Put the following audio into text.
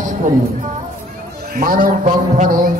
করি মানব বন্ধনে।